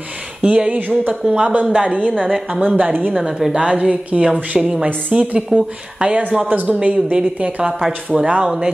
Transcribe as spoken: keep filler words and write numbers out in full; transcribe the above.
E aí junta com a mandarina, né? A mandarina, na verdade, que é um cheirinho mais cítrico. Aí as notas do meio dele tem aquela parte floral, né?